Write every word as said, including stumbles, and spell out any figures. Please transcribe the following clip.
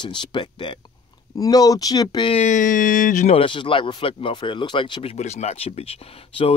Inspect that. No chippage. No, that's just light reflecting off here. It looks like chippage, but it's not chippage. So.